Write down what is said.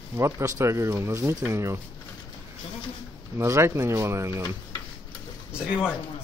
Вот про что я говорил. Нажмите на него. Что нужно? Нажать на него, наверное. Забивай.